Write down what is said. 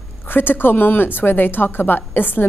Critical moments where they talk about Islam.